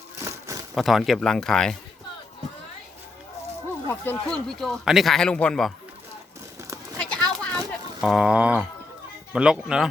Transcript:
ป้าถอนเก็บลังขาย หอบจนขึ้นพี่โจ อันนี้ขายให้ลุงพลบ่ ใครจะเอาก็เอาเถอะ อ๋อ มันรกเนาะ